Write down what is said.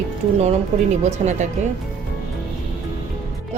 একটু নরম করে নিব ছানাটাকে। তো